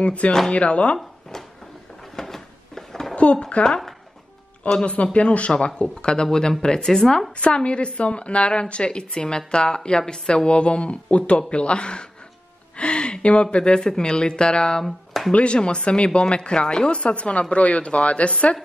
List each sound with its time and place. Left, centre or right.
0.0 s a woman's voice: left
1.3 s a sound: centre
3.2 s a woman's voice: left
4.6 s a woman's voice: left
5.8 s a woman's voice: left; by 7.2 s centre
7.3 s a woman's voice: left
13.7 s a woman's voice: left
14.8 s speech: centre
15.3 s a woman's voice: left